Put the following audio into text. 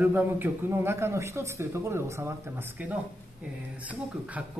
ルバム曲の中の一つというところで収まってますけど、すごくかっこ